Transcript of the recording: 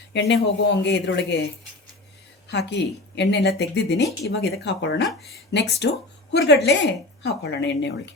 ಎಣ್ಣೆ ಹೋಗೋ ಹಂಗೆ ಇದರೊಳಗೆ ಹಾಕಿ ಎಣ್ಣೆ ಎಲ್ಲ ತೆಗೆದಿದ್ದೀನಿ. ಇವಾಗ ಇದಕ್ಕೆ ಹಾಕೊಳ್ಳೋಣ. ನೆಕ್ಸ್ಟು ಹುರ್ಗಡ್ಲೆ ಹಾಕೊಳ್ಳೋಣ ಎಣ್ಣೆ ಒಳಗೆ.